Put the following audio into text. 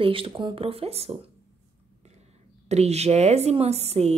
Texto com o professor. 36ª